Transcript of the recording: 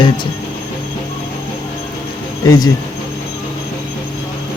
যাচ্ছে। এই যে।